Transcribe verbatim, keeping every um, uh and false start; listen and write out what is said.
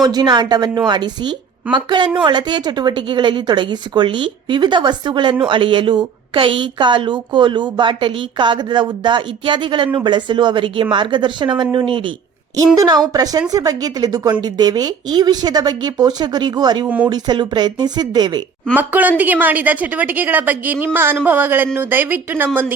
ಮೋಜಿನ ಆಟವನ್ನು ಆಡಿಸಿ. ಮಕ್ಕಳನ್ನು ಅಳತೆಯ ಚಟುವಟಿಕೆಗಳಲ್ಲಿ ತೊಡಗಿಸಿಕೊಳ್ಳಿ. ವಿವಿಧ ವಸ್ತುಗಳನ್ನು ಅಳೆಯಲು ಕೈ, ಕಾಲು, ಕೋಲು, ಬಾಟಲಿ, ಕಾಗದದ ಉದ್ದ ಇತ್ಯಾದಿಗಳನ್ನು ಬಳಸಲು ಅವರಿಗೆ ಮಾರ್ಗದರ್ಶನವನ್ನು ನೀಡಿ. ಇಂದು ನಾವು ಪ್ರಶಂಸೆ ಬಗ್ಗೆ ತಿಳಿದುಕೊಂಡಿದ್ದೇವೆ. ಈ ವಿಷಯದ ಬಗ್ಗೆ ಪೋಷಕರಿಗೂ ಅರಿವು ಮೂಡಿಸಲು ಪ್ರಯತ್ನಿಸಿದ್ದೇವೆ. ಮಕ್ಕಳೊಂದಿಗೆ ಮಾಡಿದ ಚಟುವಟಿಕೆಗಳ ಬಗ್ಗೆ ನಿಮ್ಮ ಅನುಭವಗಳನ್ನು ದಯವಿಟ್ಟು ನಮ್ಮೊಂದಿಗೆ.